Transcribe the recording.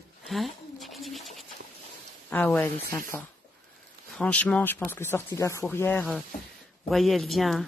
Hein? Ah ouais, elle est sympa. Franchement, je pense que sortie de la fourrière, vous voyez, elle vient.